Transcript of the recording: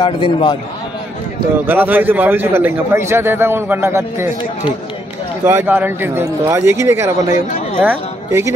8 दिन बाद। तो गलत हुई तो वापस भी कर लेंगे अपन। पैसा दे देंगे उनका नगद कैश। ठीक। तो आज गारंटी देंगे। तो आज एक ही लेकर अपन है? एक ही।